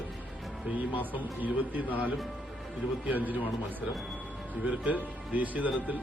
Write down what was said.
ഈ മാസം 24-ഉം 25-നുമാണ് മത്സരം. ഇവർക്ക് ദേശീയ തലത്തിൽ.